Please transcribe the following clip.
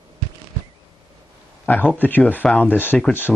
I hope that you have found this secret solution.